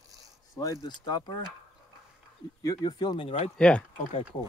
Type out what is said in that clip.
Slide the stopper. You're filming, right? Yeah. Okay, cool.